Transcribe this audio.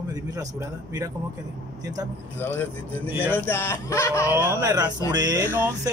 Me di mi rasurada. Mira cómo quedé. Siéntame. Mira. No, me rasuré, no.